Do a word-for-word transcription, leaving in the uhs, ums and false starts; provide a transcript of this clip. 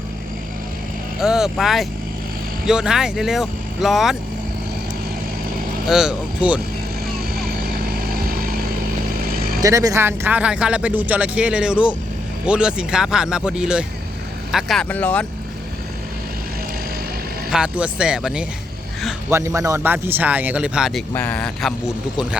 เออ ไป โยนให้เร็วๆ ร้อน เออทุน จะได้ไปทานข้าวทานข้าวแล้วไปดูจระเข้เร็วๆลูกโอ้เรือสินค้าผ่านมาพอดีเลย อากาศมันร้อน พาตัวแสบวันนี้ วันนี้มานอนบ้านพี่ชายไงก็เลยพาเด็กมาทำบุญทุกคนค่ะ